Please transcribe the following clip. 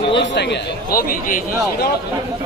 O'ztaga. Gobi.